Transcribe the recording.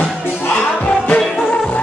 I won't be moved.